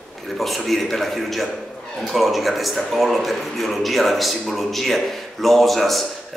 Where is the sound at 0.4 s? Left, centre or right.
Centre.